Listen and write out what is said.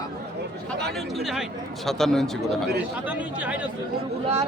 57 ইঞ্চি করে হাইট। 57 ইঞ্চি করে হাইট। 57 ইঞ্চি হাইট আছে।